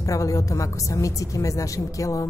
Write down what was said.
Rozprávali o tom, ako sa my cítime s našim telom.